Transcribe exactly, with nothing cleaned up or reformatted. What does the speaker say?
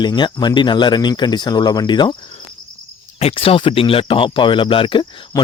இல்லைங்க. வண்டி நல்ல ரன்னிங் கண்டிஷனில் உள்ள வண்டி தான். எக்ஸ்ட்ரா ஃபிட்டிங்கில் டாப் அவைலபிளாக இருக்குது.